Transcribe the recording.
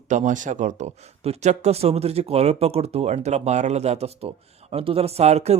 तमाशा करतो. तो चक्क सौमित्राची कॉलर पकडतो आणि त्याला मारायला जात असतो आणि तो त्याला सारखं.